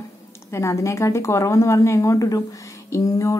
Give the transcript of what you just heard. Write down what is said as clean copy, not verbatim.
Then അതിനെക്കാട്ടി കുറവെന്ന് പറഞ്ഞാൽ എങ്ങോട്ടിടും? ഇങ്ങോട്ട്.